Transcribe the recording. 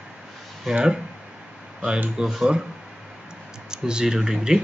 Here I'll go for 0 degree.